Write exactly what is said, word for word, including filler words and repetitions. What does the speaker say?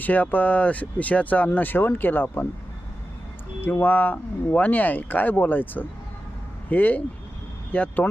विषया विषयाचं अन्न सेवन केलं आपण किंवा वाणी आहे, काय बोलायचं हे या तोंड.